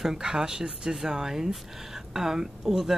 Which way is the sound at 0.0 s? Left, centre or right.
Centre.